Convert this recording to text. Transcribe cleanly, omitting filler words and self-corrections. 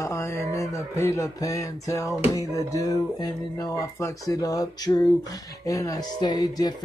I am in the Peter Pan, tell me to do, and you know I flex it up true, and I stay different.